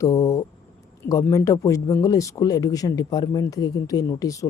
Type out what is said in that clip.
তো Government of West Bengal School Education Department থেকে কিন্তু এই নোটিশ।